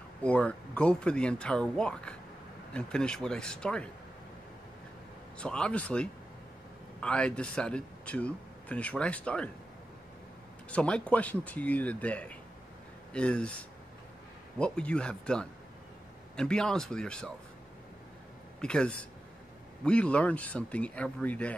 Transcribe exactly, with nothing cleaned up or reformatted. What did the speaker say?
Or go for the entire walk and finish what I started? So obviously, I decided to finish what I started. So my question to you today is, what would you have done? And be honest with yourself, because we learn something every day.